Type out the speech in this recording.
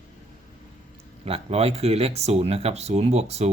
หลักร้อยคือเลข0นะครับ0บวก